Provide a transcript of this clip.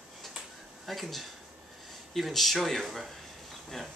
I can even show you. Yeah.